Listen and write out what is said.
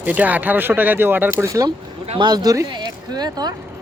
এটা 1800 টাকা দিয়ে অর্ডার করেছিলাম মাছ ধরি। এক।